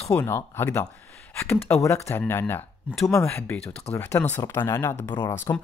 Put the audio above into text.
سخونة هكذا. حكمت أوراق تاع النعناع، نتوما ما حبيتو تقدروا حتى نص ربطه نعناع، دبروا راسكم.